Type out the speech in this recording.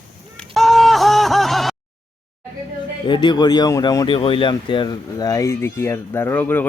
Ready করিয়াও মোটামুটি কইলাম, তে আর যাই দেখি আর দাঁড়ার করে।